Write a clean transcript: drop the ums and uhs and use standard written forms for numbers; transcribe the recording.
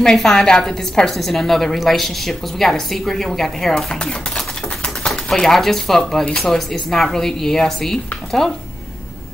You may find out that this person's in another relationship because we got a secret here. We got the Hierophant here. But y'all just fuck buddy. So it's not really, yeah, see? I told you.